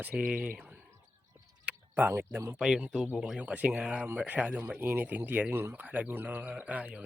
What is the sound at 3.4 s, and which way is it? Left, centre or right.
Speech, right.